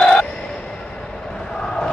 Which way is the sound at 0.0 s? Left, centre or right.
Centre.